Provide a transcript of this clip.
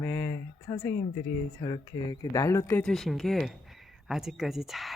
선생님들이 저렇게 그 난로 떼주신 게 아직까지 잘.